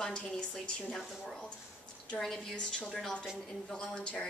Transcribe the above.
Spontaneously tune out the world. During abuse, children often involuntarily.